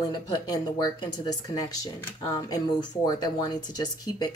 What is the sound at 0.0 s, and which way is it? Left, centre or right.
Speech, centre.